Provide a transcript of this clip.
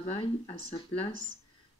À sa place.